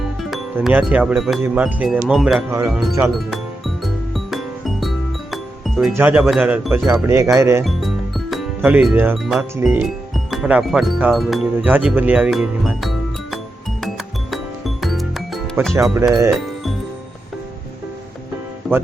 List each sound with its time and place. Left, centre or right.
0.0 s speech: centre
2.5 s speech: centre
4.1 s music: centre
5.9 s speech: centre
7.6 s music: centre
9.6 s speech: centre
14.8 s music: centre
15.7 s speech: centre
18.6 s speech: centre